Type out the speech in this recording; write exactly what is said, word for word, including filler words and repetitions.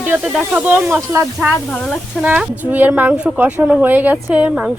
ভিডিওতে দেখাবো মশলার ঝাঁজ ভালো লাগছে না। জুইয়ের মাংস কষানো হয়ে গেছে, মাংস।